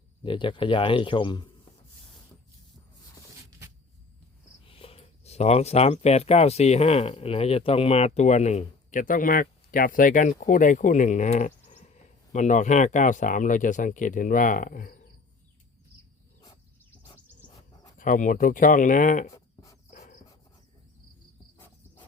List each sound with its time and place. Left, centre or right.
0.2 s speech: centre
4.6 s speech: left
17.9 s speech: left
19.3 s a sound: centre